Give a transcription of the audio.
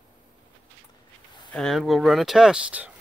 And we'll run a test.